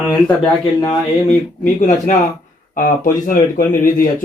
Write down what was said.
మనం ఎంత బ్యాక్ వెళ్ళినా మీకు నచ్చిన పొజిషన్లో పెట్టుకొని మీరు వీడియో తీయచ్చు.